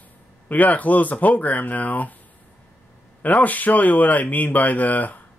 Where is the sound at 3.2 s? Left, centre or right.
Left.